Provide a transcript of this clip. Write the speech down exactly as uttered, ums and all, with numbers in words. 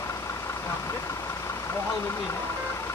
Grapje. We houden hem in, hè?